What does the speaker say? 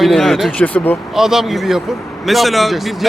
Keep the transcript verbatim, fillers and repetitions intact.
Bir nevi Türkçesi bu. Adam gibi yapın. Mesela bir, Yapmayacaksınız.